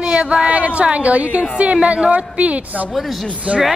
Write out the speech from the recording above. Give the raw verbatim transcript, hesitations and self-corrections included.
Of Viagra Triangle. You can see him at North Beach. Now what is this dirt?